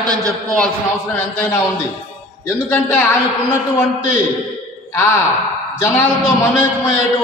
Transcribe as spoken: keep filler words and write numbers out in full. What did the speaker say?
అని చెప్పుకోవాల్సిన అవసరం ఎంతైనా ఉంది. ఎందుకంటే ఆమెకున్నటువంటి ఆ జనాలతో మమేకమయ్యేటువంటి.